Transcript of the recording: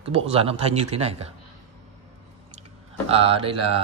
Cái bộ dàn âm thanh như thế này cả. Đây là.